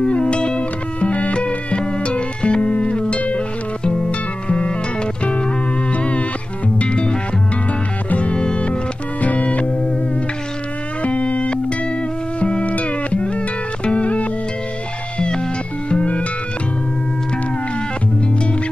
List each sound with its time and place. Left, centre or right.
0.0 s music: left
9.2 s music: left
11.0 s busy signal: left
12.4 s music: left